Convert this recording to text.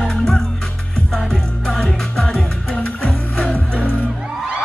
ตาดึงตาดึงตาดึงตึงตึงตึงตึง.